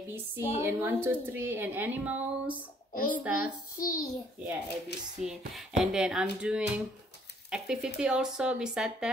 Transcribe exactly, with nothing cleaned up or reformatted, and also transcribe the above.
B C and one, two, three and animals and stuff. A B C. Yeah, A B C. And then I'm doing activity also beside that.